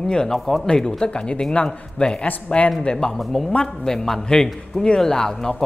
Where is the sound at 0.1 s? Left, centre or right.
Centre.